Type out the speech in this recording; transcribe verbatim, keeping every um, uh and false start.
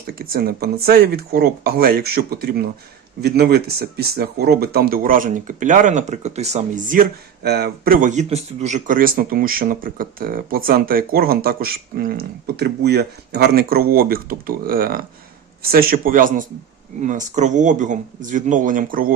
Таки, це не панацея від хвороб, але якщо потрібно відновитися після хвороби там, де уражені капіляри, наприклад, той самий зір, е, при вагітності дуже корисно, тому що, наприклад, е, плацента як орган також потребує гарний кровообіг, тобто все, що пов'язано з кровообігом, з відновленням кровообігу.